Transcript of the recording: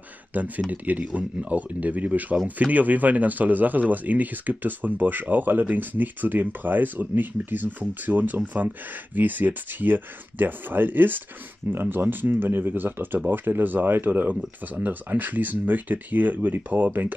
Dann findet ihr die unten auch in der Videobeschreibung. Finde ich auf jeden Fall eine ganz tolle Sache. Sowas Ähnliches gibt es von Bosch auch, allerdings nicht zu dem Preis und nicht mit diesem Funktionsumfang, wie es jetzt hier der Fall ist. Und ansonsten, wenn ihr wie gesagt auf der Baustelle seid oder irgendetwas anderes anschließen möchtet, hier über die Powerbank.